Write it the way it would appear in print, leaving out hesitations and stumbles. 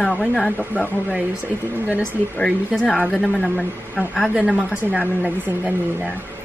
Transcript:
Ako, inaantok na ako, guys. I think I'm gonna sleep early kasi ang aga naman kasi namin nagising kanina.